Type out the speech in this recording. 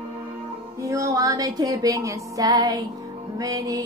You want me keeping you safe. Many.